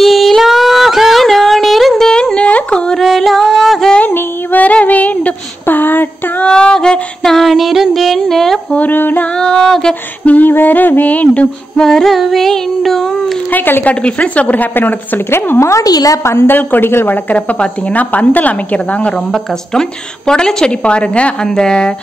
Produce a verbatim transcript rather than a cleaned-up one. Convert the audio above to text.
குயிலாக நான் இருந்தேன் குரலாக நீ வர வேண்டும், பாட்டாக நான் இருந்தேன் பொருளாக நீ வர வேண்டும் வர வேண்டும். ஹை கள்ளிக்காட்டுக்குள் ஃப்ரெண்ட்ஸ், ஒரு ஹாப்பி வணக்கத்தை சொல்லிக்கிறேன். மாடியில் பந்தல் கொடிகள் வளர்க்குறப்ப பார்த்தீங்கன்னா பந்தல் அமைக்கிறதாங்க ரொம்ப கஷ்டம். புடலை செடி பாருங்க, அந்த